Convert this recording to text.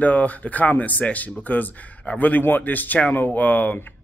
The comment section, because I really want this channel.